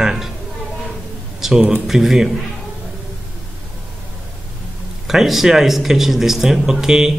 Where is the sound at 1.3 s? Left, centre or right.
Centre.